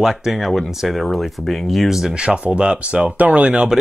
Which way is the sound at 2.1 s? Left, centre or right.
Centre.